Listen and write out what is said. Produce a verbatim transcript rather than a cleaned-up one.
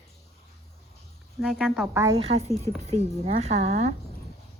รายการต่อไปค่ะ สี่สิบสี่ นะคะ